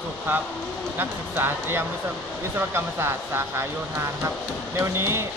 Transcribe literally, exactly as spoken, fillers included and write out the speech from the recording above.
สุขครับ นักศึกษาเตรียมวิศวิศวกรรมศาสตร์สาขาโยธาครับ ในวันนี้